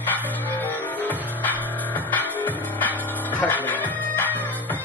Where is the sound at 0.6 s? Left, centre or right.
Left.